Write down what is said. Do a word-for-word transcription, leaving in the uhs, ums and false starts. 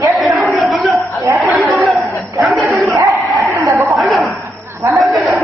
சொல்லு. சொல்லு. எங்க சொல்லு?